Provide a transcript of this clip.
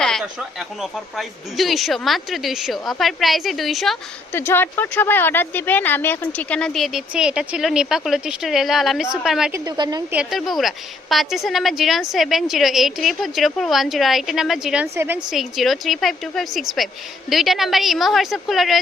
450, এখন offer price 200। 200, মাত্র 200, offer প্রাইসে 200। তো ঝটপট সবাই অর্ডার দিবেন। আমি এখন ঠিকানা দিয়ে দিচ্ছি। এটা ছিল Nipa cloth store, railway আলামী super market, দোকান নং 73, বগুড়া। পারচেসের নাম্বার 01708340410, আরেকটা নাম্বার 01760352565। দুইটা নাম্বার ইমো হোয়াটসঅ্যাপ খোলা রয়েছে।